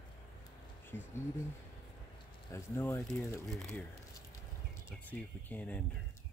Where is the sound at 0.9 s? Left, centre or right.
Centre.